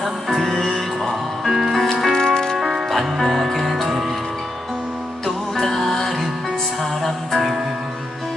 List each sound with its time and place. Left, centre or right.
0.0 s music: centre
1.5 s music: centre
1.7 s music: centre
2.1 s music: left
2.6 s music: centre
2.9 s music: centre
5.7 s music: centre